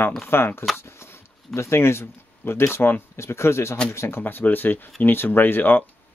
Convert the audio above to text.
Mount the fan, because the thing is with this one is because it's 100% compatibility, you need to raise it up.